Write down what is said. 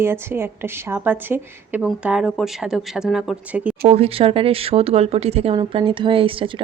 আছে একটা সাপ আছে এবং তার ওপর সাধক সাধনা করছে। অভীক সরকারের স্রোত গল্পটি থেকে অনুপ্রাণিত হয়ে এই স্ট্যাচুটা।